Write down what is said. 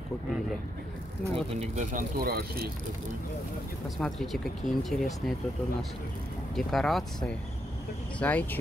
Купили. Ну, вот у них даже антураж есть такой. Посмотрите, какие интересные тут у нас декорации. Зайчик.